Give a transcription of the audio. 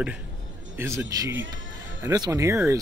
Is a Jeep. And this one here is